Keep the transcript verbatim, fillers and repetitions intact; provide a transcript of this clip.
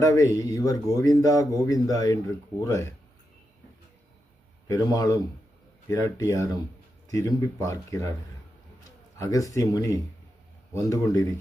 தடவை இவர் கோவிந்தா கோவிந்தா என்று கூற பெருமாளும் பிராட்டியாரும் திரும்பி பார்க்கிறார்கள். அகஸ்திய முனி வந்து கொண்டிருக்கிறார்.